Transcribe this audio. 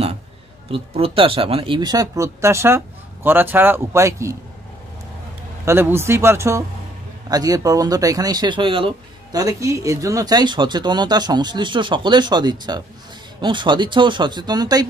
প্রত্যাশা, মানে এই বিষয়ে প্রত্যাশা করা ছাড়া উপায় কি? তাহলে বুঝতেই পারছো, আজকের প্রবন্ধটা এখানেই শেষ হয়ে গেল। তাহলে কি এর জন্য চাই সচেতনতা, সংশ্লিষ্ট সকলের সদিচ্ছা, এবং সদিচ্ছা ও সচেতনতাই।